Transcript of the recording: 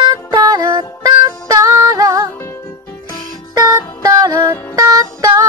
タラタタラタタラタタ。